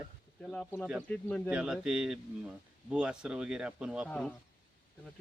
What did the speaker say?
त्याला आपण आता ट्रीटमेंट त्याला ते भूअस्त्र वगैरे आपण वापरू. त्याला.